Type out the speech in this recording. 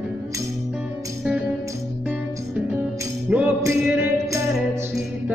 Nuo pienet kädet siitä.